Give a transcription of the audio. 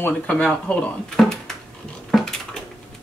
Want to come out. Hold on.